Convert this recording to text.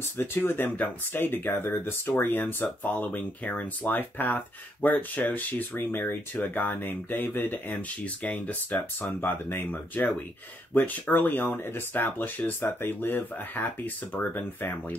The two of them don't stay together. The story ends up following Karen's life path, where it shows she's remarried to a guy named David and she's gained a stepson by the name of Joey, which early on it establishes that they live a happy suburban family.